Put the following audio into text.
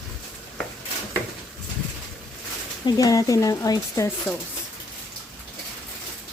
Lagyan natin ng oyster sauce.